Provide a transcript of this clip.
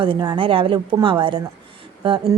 തിന്നുവാണ്. രാവിലെ ഉപ്പുമാവായിരുന്നു. അപ്പോൾ.